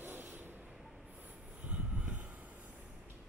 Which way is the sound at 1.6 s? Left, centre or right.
Right.